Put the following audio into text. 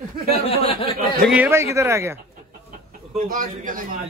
जंगीर भाई किधर रह गया?